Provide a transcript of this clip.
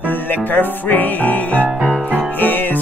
Liquor free. His